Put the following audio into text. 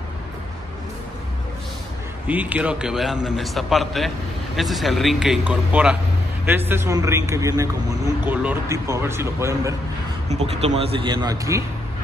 Y quiero que vean en esta parte, este es el rin que incorpora. Este es un rin que viene como en un color tipo, a ver si lo pueden ver un poquito más de lleno aquí.